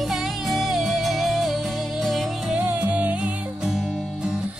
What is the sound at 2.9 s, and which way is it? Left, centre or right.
Music, centre.